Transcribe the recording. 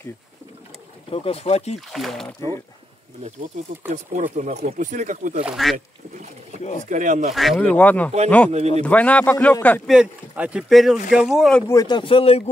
Только схватить я, а то... Блять, вот вы тут споров-то нахуй. Опустили какую-то там, блядь, пескаря нахуй. Ну и ладно. Ну, двойная поклевка. А теперь разговор будет на целый год.